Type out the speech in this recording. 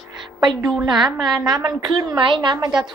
ไปดูน้ำมาน้ำมันขึ้นไหมน้ำมันจะ